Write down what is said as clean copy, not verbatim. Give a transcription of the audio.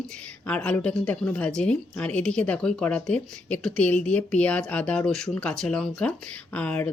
আর আলুটা কিন্তু এখনও ভাজিনি। আর এদিকে দেখো ওই কড়াতে একটু তেল দিয়ে পেঁয়াজ, আদা, রসুন, কাঁচা লঙ্কা আর